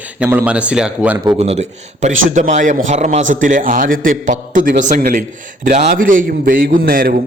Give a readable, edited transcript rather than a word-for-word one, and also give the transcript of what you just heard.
നമ്മൾ മനസ്സിലാക്കുവാൻ പോകുന്നത്. പരിശുദ്ധമായ മുഹറം മാസത്തിലെ ആദ്യത്തെ 10 ദിവസങ്ങളിൽ രാവിലെയും വൈകുന്നേരവും